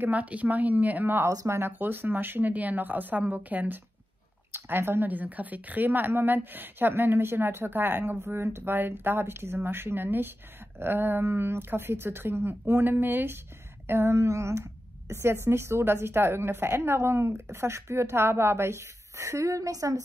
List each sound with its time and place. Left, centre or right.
0.0 s a woman's voice: right